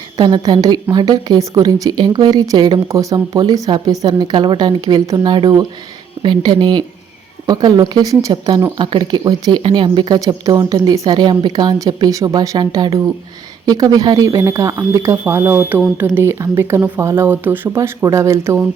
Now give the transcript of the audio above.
తన తండ్రి murder case గురించి ఎంక్వైరీ చేయడం కోసం పోలీస్ ఆఫీసర్ని కలవడానికి వెళ్తున్నాడు. వెంటనే ఒక లొకేషన్ చెప్తాను, అక్కడికి వచ్చేయ్ అని అంబిక చెప్తూ ఉంటుంది. సరే అంబిక అని చెప్పి సుభాష్ అంటాడు. ఇక విహారీ వెనక అంబిక ఫాలో అవుతూ ఉంటుంది. అంబికను ఫాలో అవుతూ సుభాష్ కూడా వెళ్తూ.